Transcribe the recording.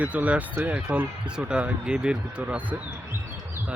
চলে আসছে, এখন কিছুটা গেবের ভিতর আছে।